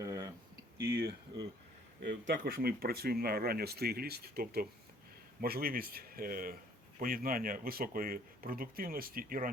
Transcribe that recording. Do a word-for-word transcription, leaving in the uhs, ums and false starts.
І е, е, також ми працюємо на ранньостиглість, тобто можливість е, поєднання високої продуктивності і ранньої.